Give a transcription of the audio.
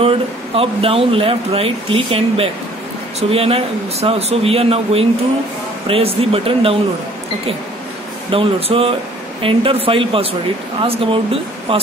Up, down, left, right, click and back. So we are now going to press the button download. Okay, download. So enter file password. It asks about the password.